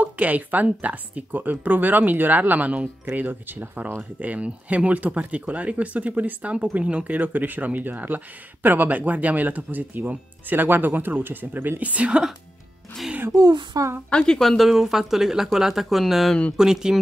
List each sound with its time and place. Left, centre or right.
0.0 s speech: right
11.9 s speech: right
14.1 s a woman's voice: centre
14.6 s speech: centre
16.5 s speech: centre